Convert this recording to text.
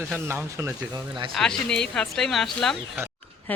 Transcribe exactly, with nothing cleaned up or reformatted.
নাম শুনেছি, কোনোদিন আসিনি। আসিনি, এই ফার্স্ট টাইম আসলাম।